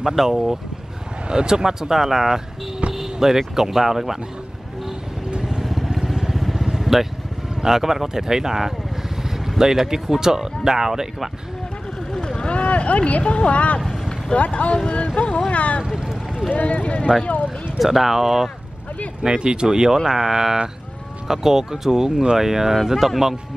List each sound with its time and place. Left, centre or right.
0.1 s speech: centre
1.3 s speech: right
5.6 s vehicle: centre
6.5 s vehicle: centre
7.6 s speech: centre
12.4 s speech: left
15.1 s speech: left
15.5 s speech: left
17.7 s speech: centre
19.2 s speech: right; by 23.3 s centre